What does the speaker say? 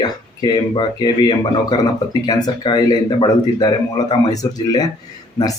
KV ಎಂಬ ನೌಕರನ ಪತ್ನಿ cancer ಕಾಯಿಲೆಯಿಂದ ಬಳಲುತ್ತಿದ್ದಾರೆ. ಮೂಲತಃ ಮೈಸೂರು ಜಿಲ್ಲೆ.